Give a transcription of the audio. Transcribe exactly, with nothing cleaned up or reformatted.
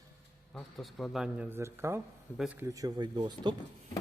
Автоскладання дзеркал, безключовий доступ.